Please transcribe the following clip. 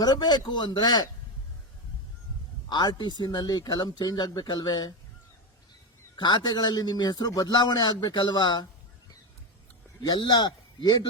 ಬರಬೇಕು ಅಂದ್ರೆ RTC ನಲ್ಲಿ ಕಲಂ ಚೇಂಜ್ ಆಗ್ಬೇಕಲ್ವೇ? ಖಾತೆಗಳಲ್ಲಿ ನಿಮ್ಮ ಹೆಸರು ಬದಲಾವಣೆ ಆಗ್ಬೇಕಲ್ವಾ? ಎಲ್ಲ A to.